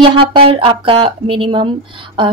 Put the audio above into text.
यहाँ पर आपका मिनिमम